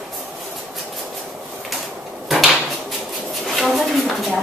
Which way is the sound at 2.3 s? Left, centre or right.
Centre.